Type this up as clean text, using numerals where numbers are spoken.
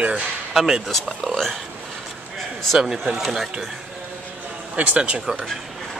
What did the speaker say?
Here, I made this, by the way. 70-pin connector. Extension cord.